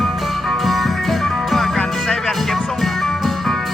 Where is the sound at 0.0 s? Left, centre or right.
Centre.